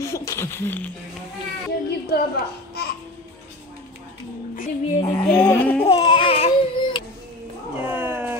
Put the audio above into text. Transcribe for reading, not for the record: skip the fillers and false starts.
여기 봐봐. 위에. 자.